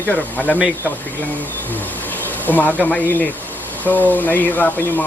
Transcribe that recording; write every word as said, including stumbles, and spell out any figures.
Malamig, tapos biglang umaga mainit. So, nahihirapan yung mga